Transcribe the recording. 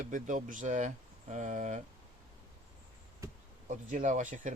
Żeby dobrze oddzielała się.